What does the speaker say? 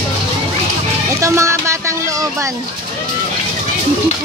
Ito mga batang looban.